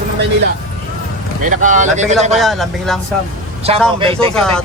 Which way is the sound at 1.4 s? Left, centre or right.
Right.